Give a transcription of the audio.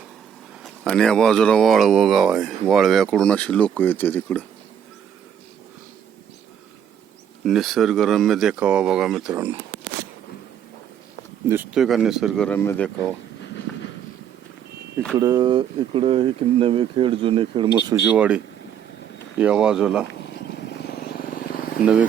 आणि या बाजूला वाळवं गाव आहे. वाळव्याकडून अशी लोक येते तिकडं. निसर्गरम्य देखावा बघा मित्रांनो, दिसतोय का निसर्गरम्य देखावा? इकडं इकडं एक नवे खेड, जुने खेड, मसुजीवाडी या बाजूला नवे.